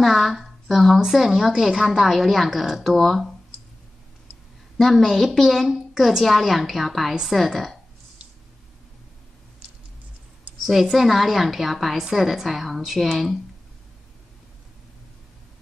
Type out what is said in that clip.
呢，粉红色你又可以看到有两个耳朵，那每一边各加两条白色的，所以再拿两条白色的彩虹圈。